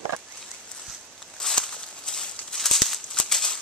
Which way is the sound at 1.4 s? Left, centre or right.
Centre.